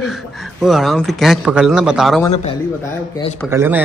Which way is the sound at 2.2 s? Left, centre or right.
Centre.